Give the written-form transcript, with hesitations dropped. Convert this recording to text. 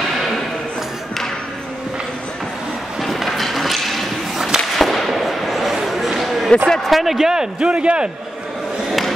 It said 10 again. Do it again.